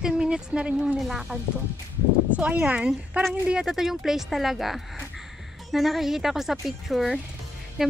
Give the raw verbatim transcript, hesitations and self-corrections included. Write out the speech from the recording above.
fifteen minutes na rin yung nilakad ko. So, ayan. Parang hindi yata to yung place talaga na nakikita ko sa picture. Na